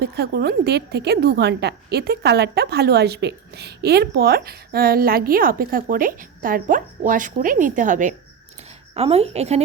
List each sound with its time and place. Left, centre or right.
0.0 s a woman's voice: right